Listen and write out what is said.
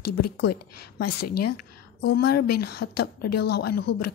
Berikut. Maksudnya, Umar bin Khattab radhiyallahu anhu.